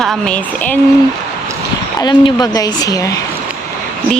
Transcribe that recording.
Amaze. And alam nyo ba guys here,